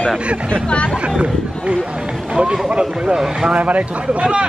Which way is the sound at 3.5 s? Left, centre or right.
Right.